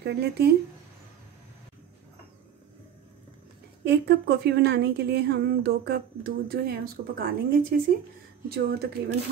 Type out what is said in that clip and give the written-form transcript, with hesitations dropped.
कर लेते हैं। 1 कप कॉफ़ी बनाने के लिए हम 2 कप दूध जो है उसको पका लेंगे अच्छे से, जो तकरीबन।